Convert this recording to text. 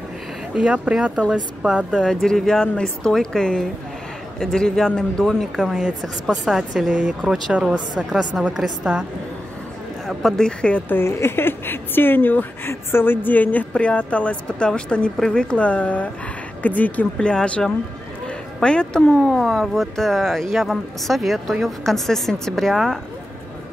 Я пряталась под деревянной стойкой, деревянным домиком этих спасателей Кроче Росса, Красного Креста. Под их этой тенью целый день пряталась, потому что не привыкла к диким пляжам. Поэтому вот я вам советую в конце сентября.